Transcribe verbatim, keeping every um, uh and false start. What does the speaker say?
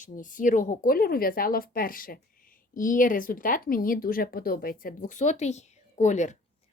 Сірого кольору в'язала вперше. І результат мені дуже подобається. Двохсотий колір.